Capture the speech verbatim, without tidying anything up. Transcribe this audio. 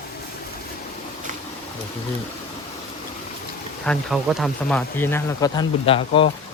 โอ้พี่ ท่านเขาก็ทำสมาธินะ แล้วก็ท่านบุญดาก็